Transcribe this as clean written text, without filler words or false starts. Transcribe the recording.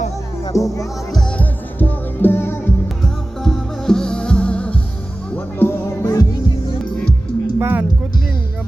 ครับผม บ้านกุดลิงอำ